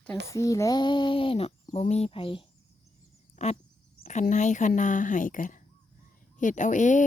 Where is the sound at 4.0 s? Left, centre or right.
Left.